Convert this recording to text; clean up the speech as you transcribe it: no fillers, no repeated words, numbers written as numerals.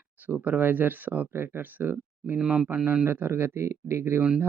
Supervisors, operators, minimum 12వ తరగతి, degree ఉండాలి.